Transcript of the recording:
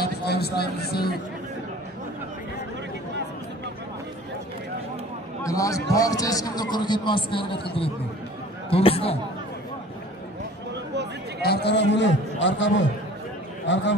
Iloji boricha hech kimni quruq ketmaslikka harakat qildiryapman. To'g'risida. Orqaroq bo'lib, orqa bo'l. Orqa.